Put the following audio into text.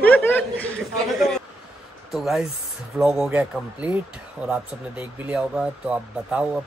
तो guys vlog हो गया कंप्लीट और आप सबने देख भी लिया होगा। तो आप बताओ अब।